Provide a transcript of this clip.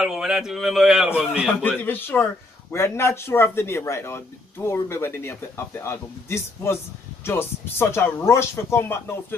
Album. I don't even remember the album name. I'm not even sure. We are not sure of the name right now. We don't remember the name of the album. This was just such a rush for come back now.